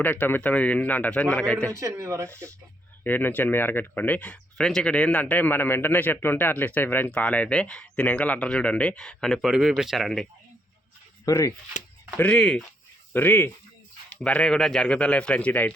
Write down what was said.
పూటకి 9 9 వింటున్నా అంటారు ఫ్రెండ్స్ మనకైతే. 7 నుంచి 8 వరకు చెప్తాం. 7 నుంచి 8 వరకు పెట్టుకోండి ఫ్రెండ్స్. ఇక్కడ ఏంటంటే మనం వెంటనే చెట్లు ఉంటే అట్లా ఇస్తాయి ఫ్రెండ్స్ పాలు అయితే. దీని ఇంకా అట్టర్ చూడండి అండ్ పొడుగు చూపిస్తారండి. ఉర్రి ఉర్రి ఉర్రి బర్రె కూడా జరుగుతలే ఫ్రెండ్స్ ఇది అయితే.